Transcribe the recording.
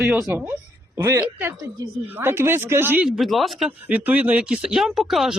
Серйозно. Ви Їдьте тоді знімайте. Так ви скажіть, будь ласка, відповідно, які я вам покажу.